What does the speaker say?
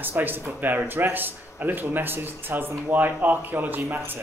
A space to put their address, a little message that tells them why archaeology matters.